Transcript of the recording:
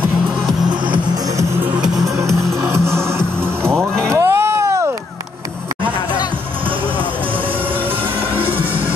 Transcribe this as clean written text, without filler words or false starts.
โอเค